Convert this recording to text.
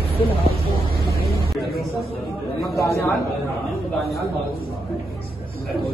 फिलहाल तो।